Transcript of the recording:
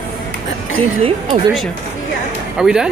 Did you leave? Oh, there's you. Yeah. Are we done?